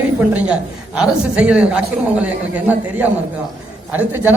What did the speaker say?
பண்றீங்க? அரசு செய்யற அக்கிரமங்கள் எங்களுக்கு என்ன தெரியாம இருக்கும்? அடுத்து.